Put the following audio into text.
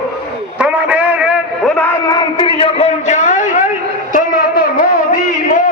তোমাদের প্রধানমন্ত্রী যখন যায়, তোমরা তো মোদি।